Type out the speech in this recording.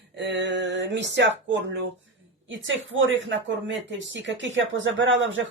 місцях кормлю. І цих хворих накормити всіх, яких я позабирала вже.